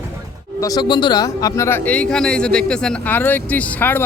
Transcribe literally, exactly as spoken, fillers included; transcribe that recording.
দর্শক বন্ধুরা, আপনারা এইখানে এই যে দেখতেছেন আরও একটি ষাঁড়।